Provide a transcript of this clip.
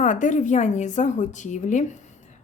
На дерев'яній заготівлі.